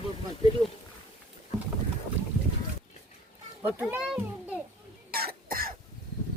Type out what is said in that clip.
పెట్టు. పట్టు.